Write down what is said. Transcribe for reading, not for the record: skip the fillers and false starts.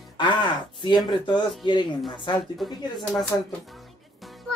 Ah, siempre todos quieren el más alto. ¿Y por qué quieres el más alto?